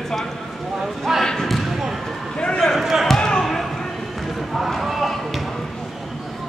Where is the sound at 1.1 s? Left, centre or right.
Centre.